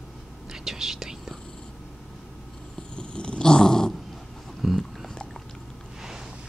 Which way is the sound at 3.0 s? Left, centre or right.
Left.